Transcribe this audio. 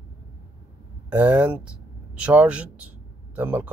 and charged، تم.